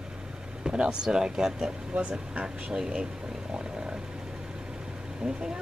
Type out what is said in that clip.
What else did I get that wasn't actually a pre-order? Anything